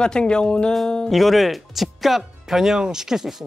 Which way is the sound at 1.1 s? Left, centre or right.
Centre.